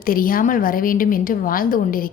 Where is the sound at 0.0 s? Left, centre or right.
Left.